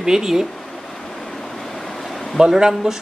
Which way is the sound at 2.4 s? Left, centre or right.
Centre.